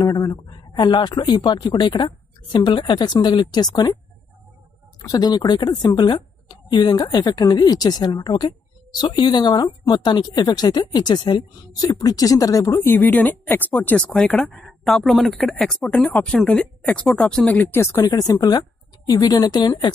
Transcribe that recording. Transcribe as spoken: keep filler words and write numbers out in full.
అనమాట మనకు. అండ్ లాస్ట్లో ఈ పార్ట్కి కూడా ఇక్కడ సింపుల్గా ఎఫెక్ట్స్ మీద క్లిక్ చేసుకొని సో దీనికి కూడా ఇక్కడ సింపుల్గా ఈ విధంగా ఎఫెక్ట్ అనేది ఇచ్చేసేయాలన్నమాట. ఓకే, సో ఈ విధంగా మనం మొత్తానికి ఎఫెక్ట్స్ అయితే ఇచ్చేసేయాలి. సో ఇప్పుడు ఇచ్చేసిన తర్వాత ఇప్పుడు ఈ వీడియోని ఎక్స్పోర్ట్ చేసుకోవాలి. ఇక్కడ టాప్లో మనకి ఇక్కడ ఎక్స్పోర్ట్ అనే ఆప్షన్ ఉంటుంది. ఎక్స్పోర్ట్ ఆప్షన్ మీద క్లిక్ చేసుకొని ఇక్కడ సింపుల్గా ఈ వీడియోని అయితే నేను